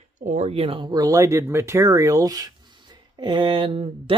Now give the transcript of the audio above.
or, you know, related materials. And